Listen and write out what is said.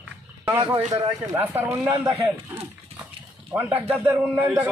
রাস্তার উন্নয়ন দেখেন, কন্ট্রাক্টরদের উন্নয়ন দেখেন।